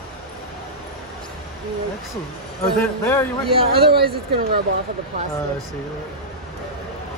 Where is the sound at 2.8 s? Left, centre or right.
Centre.